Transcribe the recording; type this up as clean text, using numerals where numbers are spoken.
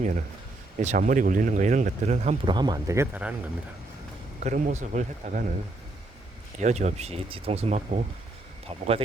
이 잔머리 굴리는 거 이런 것들은 함부로 하면 안 되겠다라는 겁니다. 그런 모습을 했다가는 여지없이 뒤통수 맞고 바보가.